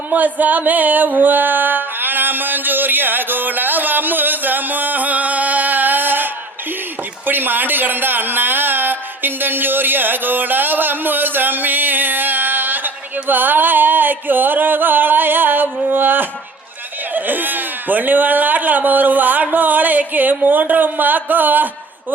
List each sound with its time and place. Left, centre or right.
0.1 s music: right
7.3 s speech: right